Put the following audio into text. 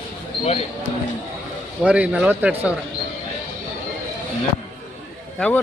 Worry 42,000. ಯಾವ?